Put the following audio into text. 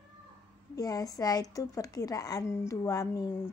Biasa itu perkiraan 2 minggu.